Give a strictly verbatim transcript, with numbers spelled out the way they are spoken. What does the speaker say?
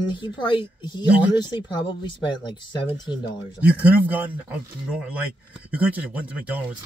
He probably, he honestly probably spent like seventeen dollars. You could have gotten up north, like, you could have just went to McDonald's.